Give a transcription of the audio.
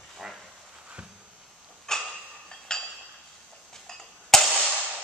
All right.